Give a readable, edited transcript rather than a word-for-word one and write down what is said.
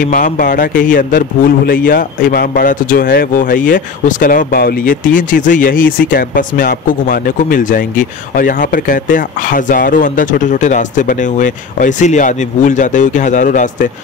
इमामबाड़ा के ही अंदर भूल भुलैया, इमामबाड़ा तो जो है वो है ही है, उसके अलावा बावली, ये तीन चीज़ें यही इसी कैंपस में आपको घुमाने को मिल जाएंगी। और यहाँ पर कहते हैं हज़ारों अंदर छोटे छोटे रास्ते बने हुए हैं और इसीलिए आदमी भूल जाते हुए कि हज़ारों रास्ते।